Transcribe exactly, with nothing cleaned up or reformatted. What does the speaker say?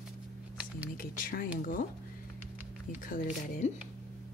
So you make a triangle, you color that in.